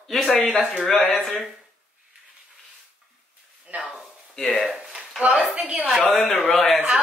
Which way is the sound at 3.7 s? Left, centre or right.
Right.